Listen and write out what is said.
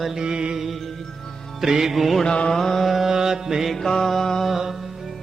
त्रिगुणात्मिका।